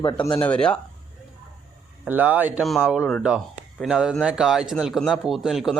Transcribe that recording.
പെട്ടെന്ന് തന്നെ വരിക. എല്ലാ ഐറ്റം മാവുകളും ഉണ്ട് കേട്ടോ. പിന്നെ അതുപോലെ തന്നെ കായ്ച്ചു നിൽക്കുന്ന, പൂത്ത് നിൽക്കുന്ന.